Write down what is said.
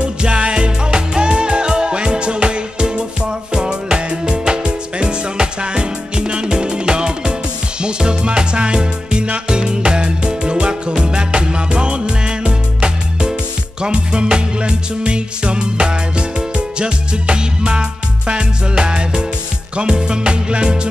Jive. Oh no. Went away to a far, far land. Spent some time in a New York. Most of my time in a England. Now I come back to my born land. Come from England to make some vibes, just to keep my fans alive. Come from England to